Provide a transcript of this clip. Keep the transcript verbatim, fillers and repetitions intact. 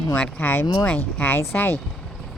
หวดขายมวย ขายไส้